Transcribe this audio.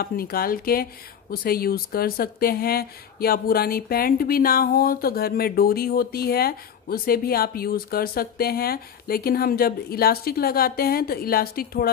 आप निकाल के उसे यूज़ कर सकते हैं, या पुरानी पैंट भी ना हो तो घर में डोरी होती है उसे भी आप यूज़ कर सकते हैं। लेकिन हम जब इलास्टिक लगाते हैं तो इलास्टिक थोड़ा